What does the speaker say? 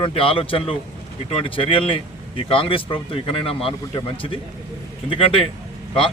ఇటువంటి ఆలోచనలు, ఇటువంటి చర్యల్ని ఈ కాంగ్రెస్ ప్రభుత్వం ఇకనైనా మానుకుంటే మంచిది. ఎందుకంటే